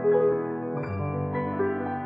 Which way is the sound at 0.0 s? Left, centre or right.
Centre.